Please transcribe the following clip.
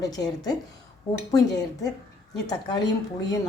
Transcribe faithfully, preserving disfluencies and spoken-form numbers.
ചേർത്ത് ഉപ്പും ചേർത്ത് ഈ തക്കാളിയും പുളിയും.